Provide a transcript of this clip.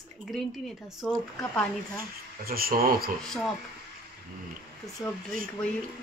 Green tea नहीं था, सौंफ का पानी था। अच्छा, सौंफ। सौंफ। तो सौंफ ड्रिंक वही।